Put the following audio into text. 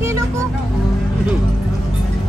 એ લોકો.